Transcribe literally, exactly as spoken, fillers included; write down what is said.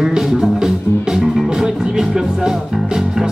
Faut pas être timide comme ça.